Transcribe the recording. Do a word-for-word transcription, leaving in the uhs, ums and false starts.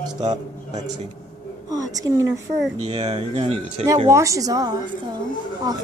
Stop, Lexi. Oh, it's getting in her fur. Yeah, you're gonna need to take That care of washes off, though. Off.